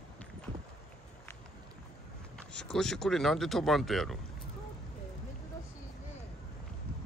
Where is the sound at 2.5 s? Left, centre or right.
Centre.